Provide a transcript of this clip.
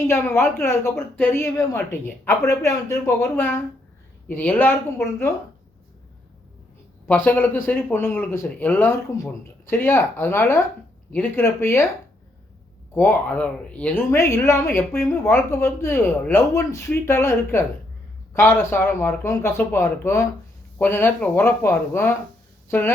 நீங்கள் அவன் வாழ்க்கையில் அதுக்கப்புறம் தெரியவே மாட்டீங்க. அப்புறம் எப்படி அவன் திரும்ப வருவான்? இது எல்லாருக்கும் பொருந்தும், பசங்களுக்கும் சரி பொண்ணுங்களுக்கும் சரி, எல்லாருக்கும் பொருந்தும். சரியா? அதனால் இருக்கிறப்பயே எதுவுமே இல்லாமல் எப்பயுமே வாழ்க்கை வந்து லவ் அண்ட் ஸ்வீட்டாலாம் இருக்காது. காரசாரமாக இருக்கும், கசப்பாக இருக்கும், கொஞ்ச நேரத்தில் உரப்பாக இருக்கும், சில.